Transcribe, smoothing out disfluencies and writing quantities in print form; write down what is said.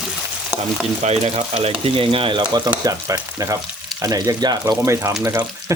ทำกินไปนะครับ อะไรที่ง่าย ๆ เราก็ต้องจัดไปนะครับ อันไหนยากๆเราก็ไม่ทำนะครับ